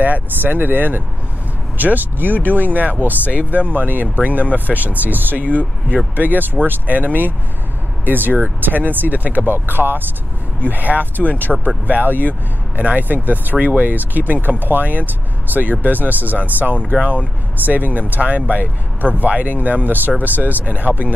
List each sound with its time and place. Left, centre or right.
0.0 s speech: right
11.2 s speech: left
11.9 s speech: right